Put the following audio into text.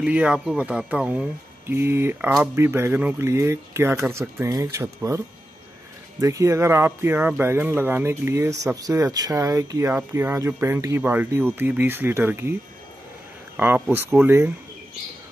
लिए आपको बताता हूँ कि आप भी बैगनों के लिए क्या कर सकते हैं छत पर। देखिए, अगर आपके यहाँ बैगन लगाने के लिए सबसे अच्छा है कि आपके यहाँ जो पेंट की बाल्टी होती है 20 लीटर की, आप उसको लें।